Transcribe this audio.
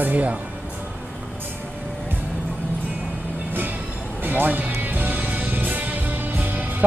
Here. Moin.